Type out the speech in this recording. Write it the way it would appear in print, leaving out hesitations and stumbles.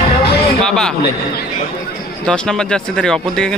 বাবা 10 নম্বর জার্সিধারী, অপরদিকে।